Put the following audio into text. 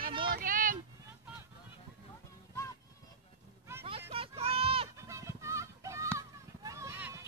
Morgan! Cross, cross, cross!